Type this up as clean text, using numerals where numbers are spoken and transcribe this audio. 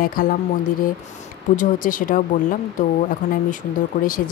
দেখালাম, মন্দিরে পুজো হচ্ছে সেটাও বললাম। তো এখন আমি সুন্দর করে সেজে।